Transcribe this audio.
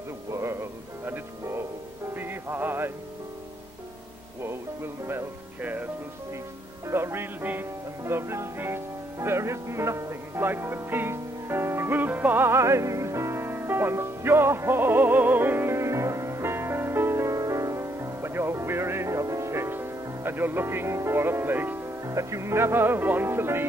The world and its woes behind. Woes will melt, cares will cease, the relief and the release. There is nothing like the peace you will find once you're home. When you're weary of the chase and you're looking for a place that you never want to leave.